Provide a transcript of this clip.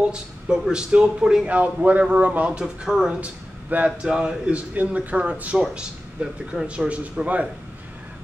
But we're still putting out whatever amount of current that is in the current source, that the current source is providing.